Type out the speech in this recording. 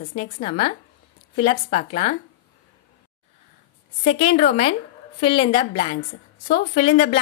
Next நம்ம ஃபில்அப்ஸ் பார்க்கலாம். Second Roman, fill in the blanks. So fill in the